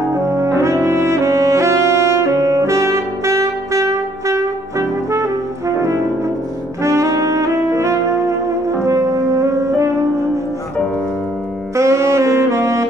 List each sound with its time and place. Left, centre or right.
0.4 s brass instrument: right
4.3 s music: right
6.8 s brass instrument: right
8.8 s music: right
11.7 s saxophone: right